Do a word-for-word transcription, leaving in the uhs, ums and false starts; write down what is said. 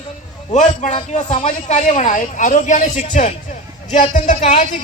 Work म्हणा किंवा सामाजिक कार्य म्हणा, एक आरोग्य आणि शिक्षण जे अत्यंत काळाची.